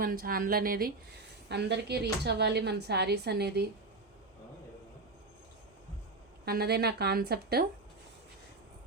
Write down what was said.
మన ఛానల్ అనేది అందరికీ రీచ్ అవ్వాలి, మన శారీస్ అనేది అన్నదే నా కాన్సెప్ట్.